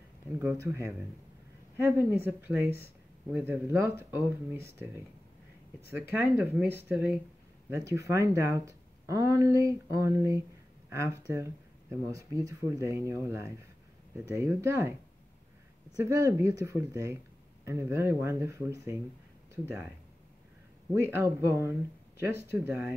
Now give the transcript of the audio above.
and go to heaven. Heaven is a place with a lot of mystery. It's the kind of mystery that you find out only, only after the most beautiful day in your life, the day you die. It's a very beautiful day and a very wonderful thing to die. We are born just to die.